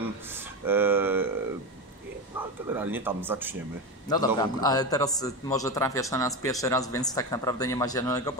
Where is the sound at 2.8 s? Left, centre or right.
Centre.